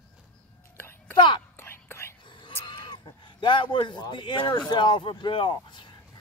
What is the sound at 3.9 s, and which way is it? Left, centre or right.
Speech, left.